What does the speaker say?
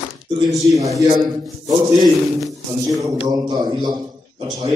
Tukin zingah hian tawi tein han zir ho dawn ta ila a tha.